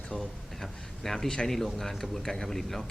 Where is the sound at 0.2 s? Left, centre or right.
Centre.